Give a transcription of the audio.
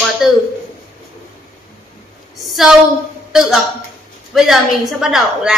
Có từ sâu tượng. Bây giờ mình sẽ bắt đầu làm.